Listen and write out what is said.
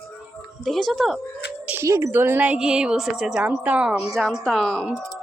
দেখেছো তো, ঠিক দোলনায় গিয়েই বসেছে। জানতাম জানতাম।